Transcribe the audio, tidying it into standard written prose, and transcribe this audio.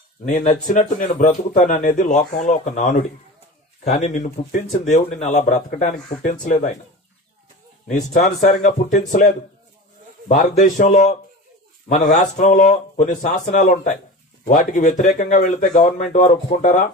నీ నచ్చినట్టు నేను బ్రతుకుతాను అనేది లోకంలో ఒక నానుడి. కానీ నిన్ను పుట్టించిన దేవుడు నిన్ను అలా బ్రతకటానికి పుట్టించలేదు. ఆయన నీ ఇష్టానుసారంగా పుట్టించలేదు. భారతదేశంలో మన రాష్ట్రంలో కొన్ని శాసనాలు ఉంటాయి. వాటికి వ్యతిరేకంగా వెళితే గవర్నమెంట్ వారు ఒప్పుకుంటారా?